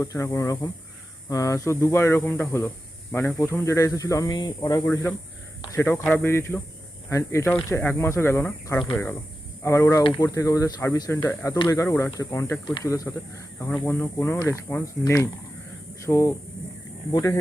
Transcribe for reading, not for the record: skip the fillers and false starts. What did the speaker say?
হচ্ছে না কোনো রকম। সো দুবার এরকমটা হলো, মানে প্রথম যেটা এসেছিলো আমি অর্ডার করেছিলাম সেটাও খারাপ বেরিয়েছিলো, অ্যান্ড এটা হচ্ছে এক মাসও গেল না, খারাপ হয়ে গেল। আবার ওরা উপর থেকে ওদের সার্ভিস সেন্টার এত বেকার, ওরা হচ্ছে কন্ট্যাক্ট করছে ওদের সাথে, এখনও পর্যন্ত কোনো রেসপন্স নেই। সো বোটের।